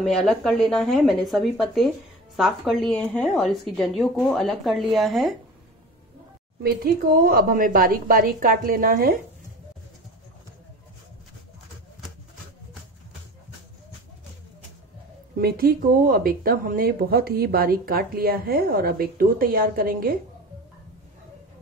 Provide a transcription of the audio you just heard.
हमें अलग कर लेना है। मैंने सभी पत्ते साफ कर लिए हैं और इसकी डंडियों को अलग कर लिया है। मेथी को अब हमें बारीक बारीक काट लेना है। मेथी को अब एकदम हमने बहुत ही बारीक काट लिया है और अब एक डो तैयार करेंगे।